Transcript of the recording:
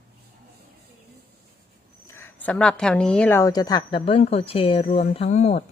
สำหรับแถวนี้เราจะถัก double crochet รวมทั้งหมด